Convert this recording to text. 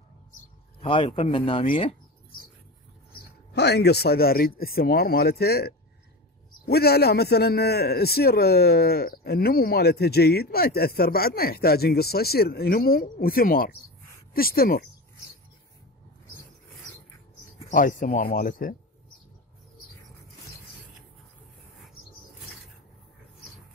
هاي القمة النامية، هاي نقصها إذا نريد الثمار مالتها، وإذا لا مثلا يصير النمو مالتها جيد ما يتأثر بعد، ما يحتاج نقصها، يصير نمو وثمار تستمر. هاي الثمار مالتها.